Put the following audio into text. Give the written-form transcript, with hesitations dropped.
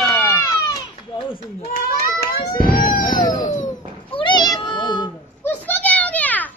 बहुत सुंदर। अरे उसको क्या हो गया?